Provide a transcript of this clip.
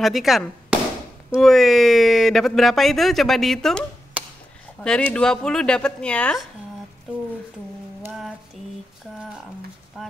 Perhatikan. Wih, dapat berapa itu? Coba dihitung. Dari 20 dapatnya 1, 2, 3, 4.